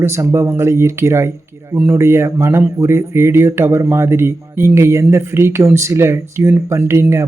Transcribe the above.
சம்பவங்களை ஈர்க்கிறாய். உன்னுடைய மனம் ஒரு ரேடியோ டவர் மாதிரி. நீங்கள் எந்த ஃப்ரீக்வன்சியில் டியூன் பண்ணுறீங்க.